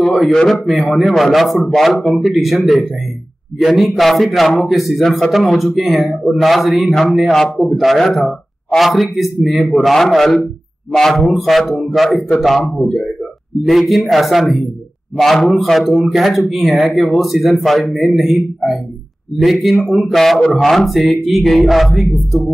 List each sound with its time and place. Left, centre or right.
0.0 s speech: centre
15.7 s speech: centre